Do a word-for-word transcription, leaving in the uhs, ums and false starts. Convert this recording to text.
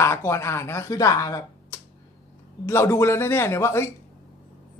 ก่อนอ่านนะคือด่าแบบ เราดูแล้วแน่ๆเนี่ยว่าเอ้ย